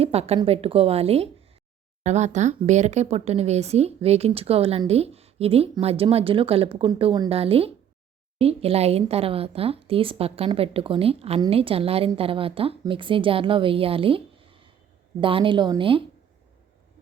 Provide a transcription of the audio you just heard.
పక్కన పెట్టుకోవాలి. తర్వాత బీరకాయ పొట్టును వేసి వేగించుకోవాలండి. ఇది మధ్య మధ్యలో కలుపుకుంటూ ఉండాలి. ఇలా అయిన తర్వాత తీసి పక్కన పెట్టుకొని అన్నీ చల్లారిన తర్వాత మిక్సీ జార్లో వేయాలి. దానిలోనే.